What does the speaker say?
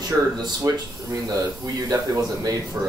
Sure, the Switch, I mean the Wii U definitely wasn't made for